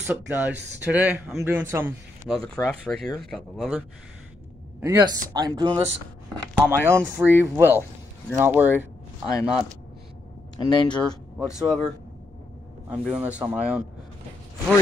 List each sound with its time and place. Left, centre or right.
0.0 s speech: centre
2.2 s speech: centre
4.7 s speech: centre
6.5 s speech: centre
9.3 s speech: centre
11.1 s speech: centre
13.1 s speech: centre